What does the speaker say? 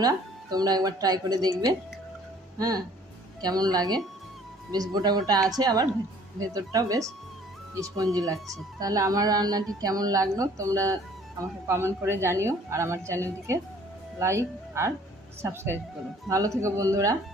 তোমরা একবার ট্রাই করে দেখবে, হ্যাঁ, কেমন লাগে। বেশ গোটা গোটা আছে, আবার ভেতরটাও বেশ স্পঞ্জি লাগছে। তাহলে আমার রান্নাটি কেমন লাগলো তোমরা আমাকে কমেন্ট করে জানিও, আর আমার চ্যানেলটিকে লাইক আর সাবস্ক্রাইব করো। ভালো থেকো বন্ধুরা।